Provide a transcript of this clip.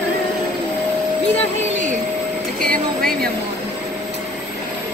Mira, Hailey. Es que ella no ve, mi amor.